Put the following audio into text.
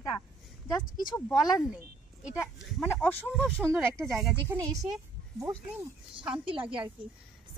Just কিছু বলার নেই। এটা মানে অসম্ভব সুন্দর একটা জায়গা, যেখানে এসে বসলে শান্তি লাগে আর কি।